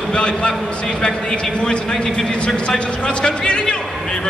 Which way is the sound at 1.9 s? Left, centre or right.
Centre.